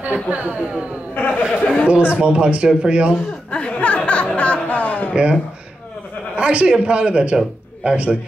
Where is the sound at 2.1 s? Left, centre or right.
Right.